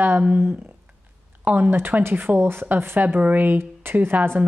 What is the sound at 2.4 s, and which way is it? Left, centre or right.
Speech, right.